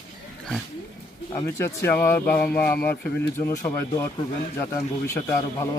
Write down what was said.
আমি চাচ্ছি আমার বাবা মা, আমার ফ্যামিলির জন্য সবাই দোয়া করবেন, যাতে আমি ভবিষ্যতে আরও ভালো।